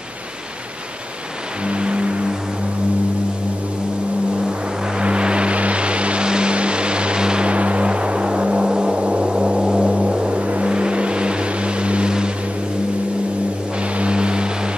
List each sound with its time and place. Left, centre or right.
1.7 s vehicle: right
4.5 s vehicle: right
13.9 s music: right